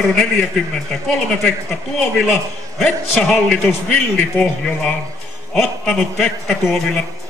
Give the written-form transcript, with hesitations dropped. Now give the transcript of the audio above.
43 Pekka Tuovila, Metsähallitus Villi Pohjola on ottanut Pekka Tuovila.